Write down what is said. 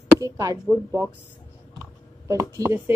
के cardboard box पर थी। जैसे।